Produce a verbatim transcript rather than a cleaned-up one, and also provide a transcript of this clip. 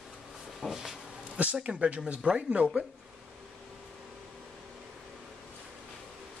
The second bedroom is bright and open.